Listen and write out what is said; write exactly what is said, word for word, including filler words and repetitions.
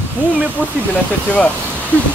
Cum e posibil așa ceva?